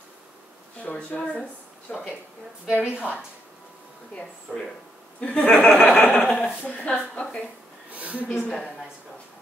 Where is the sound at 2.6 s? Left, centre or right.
Centre.